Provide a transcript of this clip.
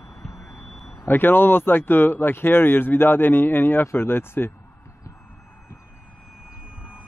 I can almost like do like Harriers without any effort. Let's see.